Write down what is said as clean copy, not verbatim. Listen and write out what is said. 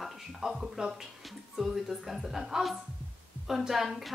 Schon aufgeploppt. So sieht das Ganze dann aus. Und dann kann